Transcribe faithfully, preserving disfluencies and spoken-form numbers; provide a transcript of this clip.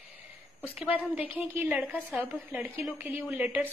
उसके बाद हम देखें कि लड़का सब लड़की लोग के लिए वो लेटर्स।